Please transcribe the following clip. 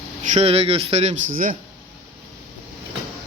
Şöyle göstereyim size.